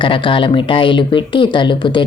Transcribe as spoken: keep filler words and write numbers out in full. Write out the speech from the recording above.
రకరకాల మిఠాయిలు పెట్టి తలుపు.